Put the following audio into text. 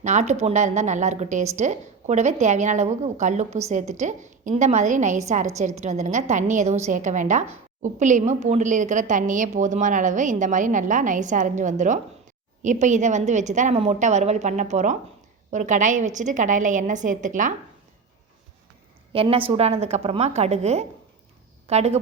நாட்டு பூண்டாக இருந்தால் நல்லாயிருக்கும் டேஸ்ட்டு. கூடவே தேவையான அளவுக்கு கல்லுப்பு சேர்த்துட்டு இந்த மாதிரி நைஸாக அரைச்சி எடுத்துகிட்டு வந்துடுங்க. தண்ணி எதுவும் சேர்க்க வேண்டாம். உப்புலேயும் பூண்டுலேயும் இருக்கிற தண்ணியே போதுமான அளவு. இந்த மாதிரி நல்லா நைஸாக அரைஞ்சி வந்துடும். இப்போ இதை வந்து வச்சு தான் நம்ம முட்டை வறுவல் பண்ண போகிறோம். ஒரு கடாயை வச்சுட்டு கடாயில் எண்ணெய் சேர்த்துக்கலாம். எண்ணெய் சூடானதுக்கப்புறமா கடுகு.